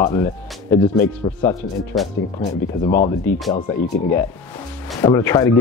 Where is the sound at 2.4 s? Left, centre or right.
Left.